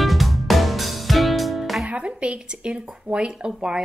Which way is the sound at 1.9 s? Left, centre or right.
Right.